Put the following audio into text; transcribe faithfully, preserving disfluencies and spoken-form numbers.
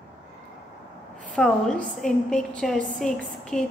Foals in picture six, Kit.